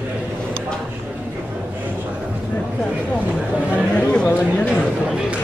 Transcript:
Cazzo, la mia arriva, la mia arriva.